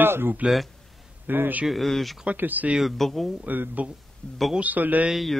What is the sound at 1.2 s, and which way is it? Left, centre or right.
Speech, right.